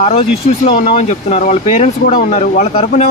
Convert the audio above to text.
ఆ రోజు ఇష్యూస్లో ఉన్నామని చెప్తున్నారు. వాళ్ళ పేరెంట్స్ కూడా ఉన్నారు. వాళ్ళ తరపున.